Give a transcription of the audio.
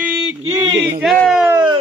की जय।